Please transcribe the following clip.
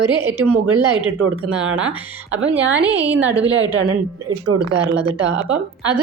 ഏറ്റവും മുകളിലായിട്ട് ഇട്ട് കൊടുക്കുന്ന കാണാം. അപ്പം ഞാൻ ഈ നടുവിലായിട്ടാണ് ഇട്ട് കൊടുക്കാറുള്ളത് കേട്ടോ. അപ്പം അത്.